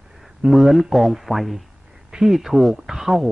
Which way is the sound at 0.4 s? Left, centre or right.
Centre.